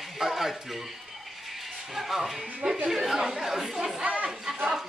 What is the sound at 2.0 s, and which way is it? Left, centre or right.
A man's voice, centre.